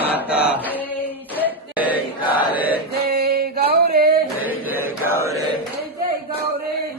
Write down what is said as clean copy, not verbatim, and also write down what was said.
మాతా. జై శక్తి. జై కాళీ. జై గౌరీ. జై జై గౌరీ. జై జై గౌరీ.